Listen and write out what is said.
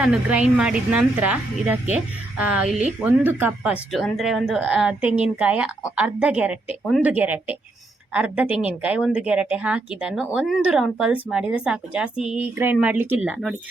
ನಾನು ಗ್ರೈಂಡ್ ಮಾಡಿದ ನಂತರ ಇದಕ್ಕೆ ಇಲ್ಲಿ 1 ಕಪ್ಪಷ್ಟು, ಅಂದರೆ ಒಂದು ತೆಂಗಿನಕಾಯಿ ಅರ್ಧ ಗೆರಟೆ, ಒಂದು ಗೆರಟೆ, ಅರ್ಧ ತೆಂಗಿನಕಾಯಿ ಒಂದು ಗೆರಟೆ ಹಾಕಿದ್ದನ್ನು ಒಂದು ರೌಂಡ್ ಪಲ್ಸ್ ಮಾಡಿದರೆ ಸಾಕು, ಜಾಸ್ತಿ ಗ್ರೈಂಡ್ ಮಾಡಲಿಕ್ಕಿಲ್ಲ ನೋಡಿ.